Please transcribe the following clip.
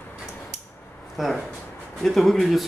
Так, это выглядит.